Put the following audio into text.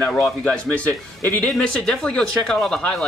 Night Raw if you guys missed it. If you did miss it, definitely go check out all the highlights.